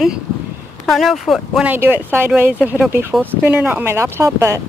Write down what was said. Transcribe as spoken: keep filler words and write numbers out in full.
I don't know if when I do it sideways if it'll be full screen or not on my laptop, but.